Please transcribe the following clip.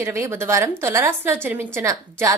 20 బుధవారం తులరాశిలో జన్మించిన.